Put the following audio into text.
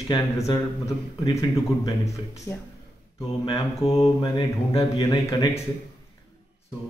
Can result, मतलब reap into good benefits. तो ma'am को मैंने ढूंढा BNI connect से। सो।